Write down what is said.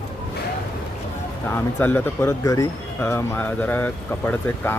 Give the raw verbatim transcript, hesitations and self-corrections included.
तर आम्ही चाललो आता परत घरी. अं, मा- जरा कपाटाचं एक काम.